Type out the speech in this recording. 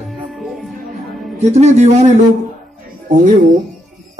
कितने दीवाने लोग होंगे वो।